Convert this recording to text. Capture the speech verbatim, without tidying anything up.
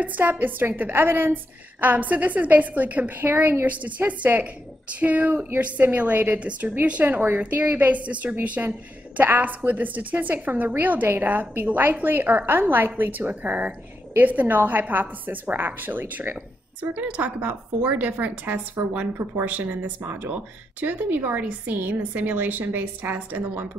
Step is strength of evidence. Um, so this is basically comparing your statistic to your simulated distribution or your theory-based distribution to ask, would the statistic from the real data be likely or unlikely to occur if the null hypothesis were actually true? So we're gonna talk about four different tests for one proportion in this module. Two of them you've already seen, the simulation-based test and the one